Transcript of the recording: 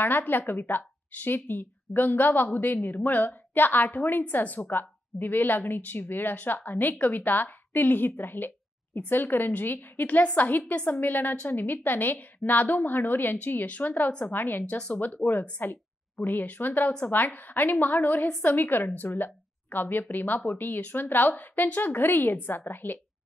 रानातल्या कविता, शेती, गंगा वाहुदे निर्मळ, त्या आठवणींचा झोका, दिवे लागणीची वेळ अशा अनेक कविता ते लिहित राहिले. इचलकरंजी इथल्या साहित्य संमेलनाच्या निमित्ताने नादो महानोर यांची यशवंतराव चव्हाण यांच्यासोबत ओळख झाली. पुढे यशवंतराव चव्हाण आणि महानोर हे समीकरण जुळलं. काव्य प्रेमापोटी यशवंतराव त्यांच्या घरी येत जात राहिले.